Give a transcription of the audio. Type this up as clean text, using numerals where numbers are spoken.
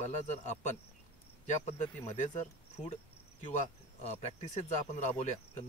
जर आपण या पद्धतीमध्ये जर फूड किंवा प्रॅक्टिसेस जर आपण राबवल्या तर.